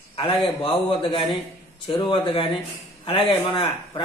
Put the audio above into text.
అలాగే బావు వద్ద కానీ, చెరువు వద్ద కానీ, అలాగే మన.